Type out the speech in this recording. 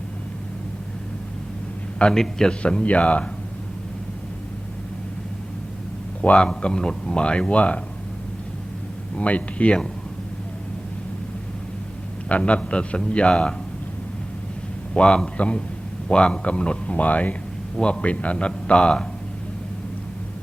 อนิจจสัญญา ความกำหนดหมายว่า ไม่เที่ยง อนัตตสัญญา ความกำหนดหมายว่าเป็นอนัตตา